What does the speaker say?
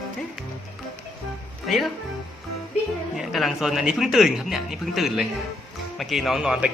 อันนี้แล้ว เนี่ยกำลังซนอันนี้เพิ่งตื่นครับเนี่ยนี่เพิ่งตื่นเลย เมื่อกี้น้องนอนไป